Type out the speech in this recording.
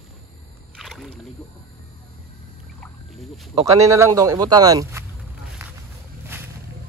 Maligo ko. Maligo ko. O kanina lang dong ibutangan.